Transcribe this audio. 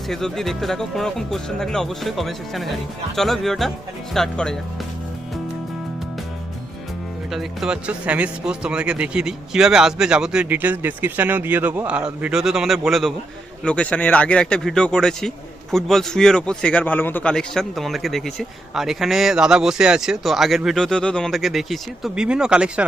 শেষ অবধি দেখতে থাকো। কোনো রকম কোশ্চেন থাকলে অবশ্যই কমেন্ট সেকশানে জানি। চলো ভিডিওটা স্টার্ট করা যাক। এটা দেখতে পাচ্ছ স্যামি স্পোর্টস, তোমাদেরকে দেখিয়ে দিই কীভাবে আসবে, যাবতীয় ডিটেলস ডেসক্রিপশানেও দিয়ে দেবো আর ভিডিওতে তোমাদের বলে দেবো লোকেশান। এর আগের একটা ভিডিও করেছি ফুটবল শুয়ের ওপর, সেগার ভালো মতো কালেকশান তোমাদেরকে দেখিয়েছি। আর এখানে দাদা বসে আছে, তো আগের ভিডিওতেও তো তোমাদেরকে দেখিয়েছি। তো বিভিন্ন কালেকশান।